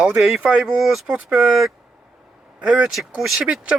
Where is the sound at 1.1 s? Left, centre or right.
Right.